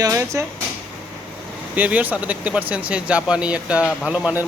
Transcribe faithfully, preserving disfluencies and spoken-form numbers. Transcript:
হয়েছে। প্রিয় ভিউয়ার্স, আপনি দেখতে পাচ্ছেন সেই জাপানি একটা ভালো মানের।